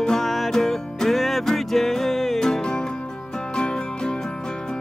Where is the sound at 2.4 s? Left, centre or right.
Centre.